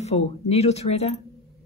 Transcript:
Needle threader.